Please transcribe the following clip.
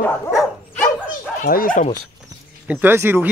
Ahí estamos. Entonces, cirugía.